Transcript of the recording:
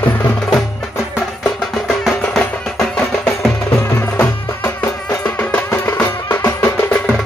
(no speech)